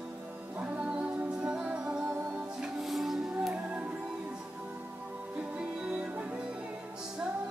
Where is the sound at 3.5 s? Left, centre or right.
Right.